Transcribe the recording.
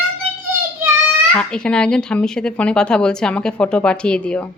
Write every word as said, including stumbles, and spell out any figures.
এখানে আরেকজন ঠাম্মির সাথে ফোনে কথা বলছে, আমাকে ফটো পাঠিয়ে দিও।